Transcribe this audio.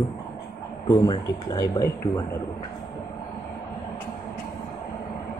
2 multiply by 2 under root.